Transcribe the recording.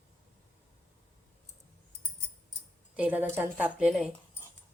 तेल आता छान तापलेलं आहे.